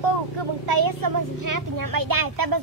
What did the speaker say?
ពូគឺបងតៃសុំបងសង្ហាទៅញ៉ាំអីដែរតែបង។